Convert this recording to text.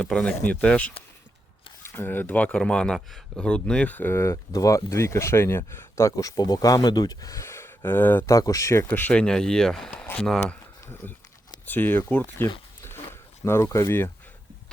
Проникні теж. Два кармана грудних, дві кишені також по бокам ідуть. Також ще кишеня є на цієї куртки на рукаві.